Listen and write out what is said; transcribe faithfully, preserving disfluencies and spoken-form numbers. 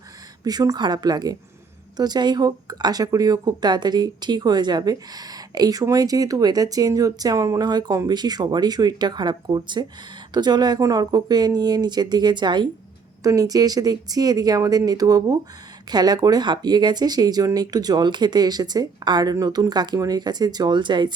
ভীষণ খারাপ লাগে। তো যাই হোক, আশা করি ও খুব তাড়াতাড়ি ঠিক হয়ে যাবে। এই সময় যেহেতু ওয়েদার চেঞ্জ হচ্ছে, আমার মনে হয় কম বেশি সবারই শরীরটা খারাপ করছে। তো চলো এখন অর্ককে নিয়ে নিচের দিকে যাই। তো নিচে এসে দেখছি এদিকে আমাদের নেতুবাবু খেলা করে হাঁপিয়ে গেছে, সেই জন্য একটু জল খেতে এসেছে আর নতুন কাকিমণির কাছে জল চাইছে।